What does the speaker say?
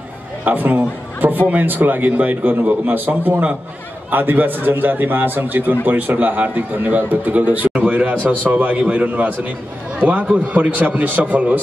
आफ्नो पर्फर्मेन्सको लागि इन्भाइट गर्नुभएकोमा सम्पूर्ण आदिवासी जनजाति महासंघ चितवन परिसरलाई हार्दिक धन्यवाद व्यक्त गर्दछु। भइरहेछ, सहभागी भइरहनु भएको छ नि, उहाँको परीक्षा पनि सफल होस्।